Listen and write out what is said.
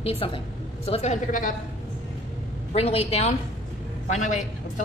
Needs something. So let's go ahead and pick her back up. Bring the weight down. Find my weight. Let's tell.